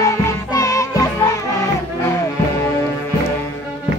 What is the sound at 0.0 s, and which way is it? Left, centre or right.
Music, centre.